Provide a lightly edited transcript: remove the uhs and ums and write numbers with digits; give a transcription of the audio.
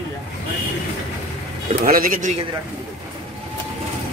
ভালো দেখে 2 কেজি রাখুন।